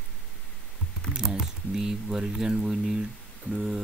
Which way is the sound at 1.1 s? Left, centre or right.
Centre.